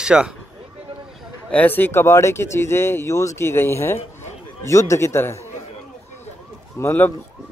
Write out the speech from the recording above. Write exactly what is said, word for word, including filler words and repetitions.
ऐसी कबाड़े की चीज़ें यूज़ की गई हैं युद्ध की तरह, मतलब।